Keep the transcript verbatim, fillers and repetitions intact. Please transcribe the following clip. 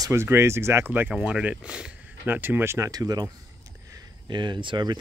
Was grazed exactly like I wanted it. Not too much, not too little. And so everything.